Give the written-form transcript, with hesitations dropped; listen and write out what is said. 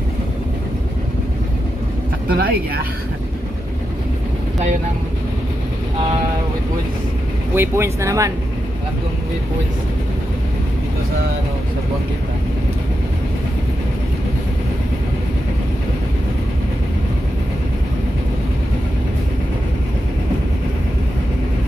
Sakto na ya. Tayo ng waypoints. Waypoints na naman. Tatlong waypoints dito sa ano, sa Zamboanguita.